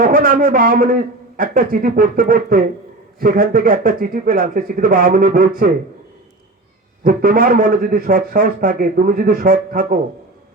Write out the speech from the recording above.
তখন আমি বাবামণির একটা চিঠি পড়তে পড়তে সেখান থেকে একটা চিঠি পেলাম। সেই চিঠিতে বাবামণি বলছে যে তোমার মনে যদি সৎ সাহস থাকে, তুমি যদি সৎ থাকো,